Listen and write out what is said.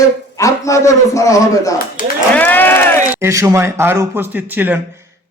আপনাদেরও ছাড়া হবে না। এ সময় আরও উপস্থিত ছিলেন।